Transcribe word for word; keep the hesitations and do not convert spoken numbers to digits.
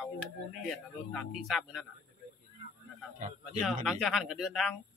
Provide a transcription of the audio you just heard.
เปลี่ยนรถตามที่ทราบเมื่อนั้นนะครับ วันนี้หลังจากหันก็เดินทาง